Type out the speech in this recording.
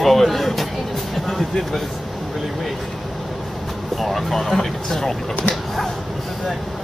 It did, but it's really weak. Oh, I can't make it stronger.